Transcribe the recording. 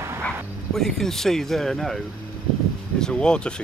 What you can see there now is a water